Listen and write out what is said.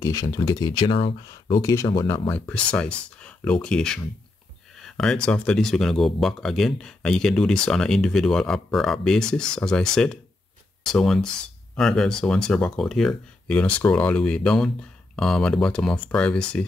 It will get a general location, but not my precise location. All right, so after this, we're going to go back again, and you can do this on an individual app per app basis, as I said. So once, all right guys, so once you're back out here, you're going to scroll all the way down at the bottom of privacy.